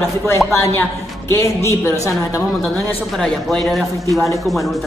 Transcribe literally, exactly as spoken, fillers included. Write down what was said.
De España, que es Deeper. O sea, nos estamos montando en eso para ya poder ir a festivales como el Ultra.